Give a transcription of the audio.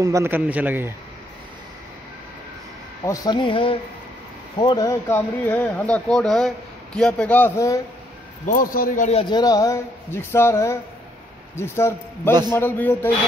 बंद करने चला गया। और सनी है, फोर्ड है, कामरी है, होंडा कोड है, किया पेगास है, बहुत सारी गाड़ियाँ, जेरा है, जिक्सार है, जिक्सार 22 मॉडल भी है, 23।